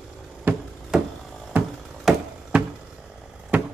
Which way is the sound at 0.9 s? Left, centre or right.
Centre.